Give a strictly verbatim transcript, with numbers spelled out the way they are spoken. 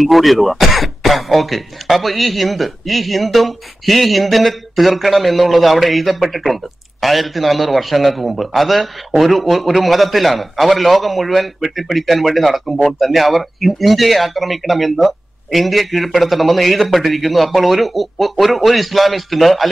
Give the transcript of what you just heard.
Conclude ചെയ്തു. ആ okay. അപ്പൊ ഈ ഹിന്ദ് ഈ ഹിന്ദും ഈ ഹിന്ദിനെ തീർക്കണം എന്നുള്ളത് അവിടെ എഴുതപ്പെട്ടിട്ടുണ്ട് ആയിരത്തി നാനൂറ് വർഷങ്ങൾക്ക് മുമ്പ്. അത് ഒരു ഒരു മതത്തിലാണ്. അവർ ലോകം മുഴുവൻ വെട്ടിപ്പിടിക്കാൻ വേണ്ടി നടക്കുമ്പോൾ തന്നെ അവർ ഇന്ത്യയെ ആക്രമിക്കണമെന്ന്, ഇന്ത്യയെ കീഴ്പ്പെടുത്തണമെന്ന് എഴുതപ്പെട്ടിരിക്കുന്നു. അപ്പോൾ ഒരു ഒരു ഒരു ഇസ്ലാമിസ്റ്റിന്.